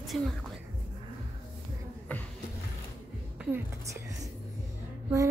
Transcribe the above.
Sí me acuerdo.